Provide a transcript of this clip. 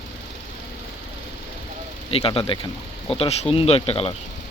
এই কালারটা দেখেন কতটা সুন্দর একটা কালার।